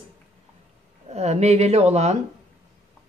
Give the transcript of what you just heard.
Meyveli olan.